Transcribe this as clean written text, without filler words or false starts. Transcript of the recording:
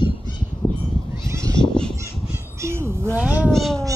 Hello.